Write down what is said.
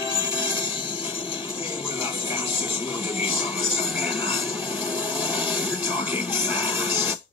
They were the fastest wildebeest on the savannah. You're talking fast.